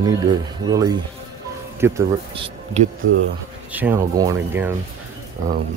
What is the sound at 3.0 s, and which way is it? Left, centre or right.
Speech, right.